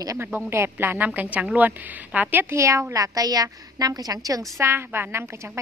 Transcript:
Những cái mặt bông đẹp là 5 cánh trắng luôn. Đó, tiếp theo là cây 5 cánh trắng Trường Sa và 5 cánh trắng.